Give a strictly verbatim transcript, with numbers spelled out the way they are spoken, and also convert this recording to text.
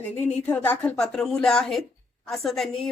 इथं दाखलपात्र मुलं आहेत असं त्यांनी.